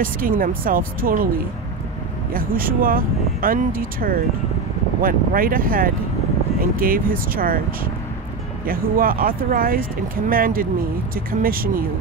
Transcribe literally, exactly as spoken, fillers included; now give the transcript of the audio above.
Risking themselves totally. Yahushua, undeterred, went right ahead and gave his charge. Yahuwah authorized and commanded me to commission you.